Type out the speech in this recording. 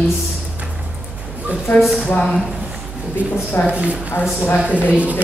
The first one, the People's Party, Our Slovakia, they